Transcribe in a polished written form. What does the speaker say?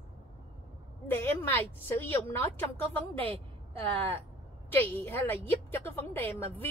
Để mà sử dụng nó trong cái vấn đề trị hay là giúp cho cái vấn đề mà viêm.